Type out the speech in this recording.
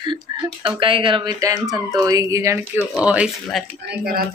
अब काई करा भाई, टेंशन तो होएगी जन क्यों ओ इस बात।